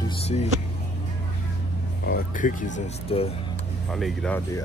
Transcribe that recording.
You see all cookies and stuff. I need to get out there.